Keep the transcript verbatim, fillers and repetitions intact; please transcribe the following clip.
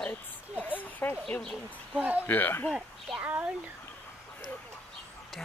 It's, it's for humans. What? Yeah. What? Down.